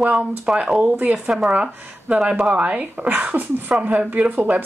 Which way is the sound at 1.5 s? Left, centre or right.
Centre.